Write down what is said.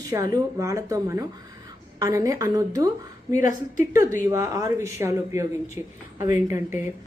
విషయాలు వాళ్ళతో మనం అననే అనొద్దు, మీరు అసలు తిట్టొద్దు ఈ 6 విషయాలు ఉపయోగించి. అవేంటంటే,